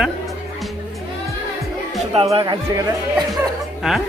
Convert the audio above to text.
হ্যাঁ?